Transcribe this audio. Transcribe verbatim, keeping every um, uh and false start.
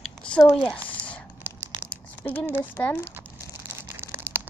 So yes, let's begin this then.